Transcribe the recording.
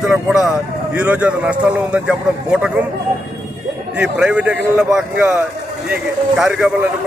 కూడా ఈ రోజు అది నష్టాల్లో ఉందని చెప్పడం బూటకం. ఈ ప్రైవేటీకరణలో భాగంగా ఈ కార్యక్రమాలను.